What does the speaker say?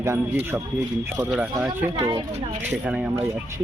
গান্ধীজির সব কিছু জিনিসপত্র রাখা আছে, তো সেখানেই আমরা যাচ্ছি।